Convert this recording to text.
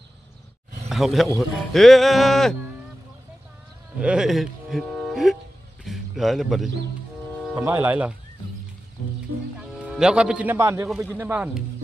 เอาแล้ว เฮ้ย เฮ้ย ได้แล้วบัดนี้ ทำได้ไหลล่ะ เดี๋ยวค่อยไปกินในบ้าน เดี๋ยวค่อยไปกินในบ้าน